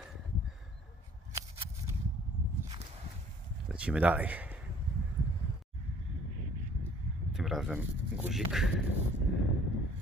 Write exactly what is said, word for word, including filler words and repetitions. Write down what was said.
Lecimy dalej. Tym razem guzik.